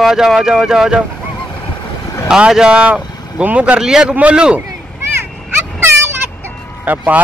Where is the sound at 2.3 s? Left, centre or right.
Centre.